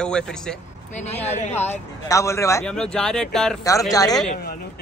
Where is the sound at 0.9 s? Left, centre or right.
Left.